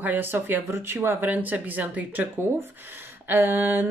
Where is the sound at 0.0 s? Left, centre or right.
Right.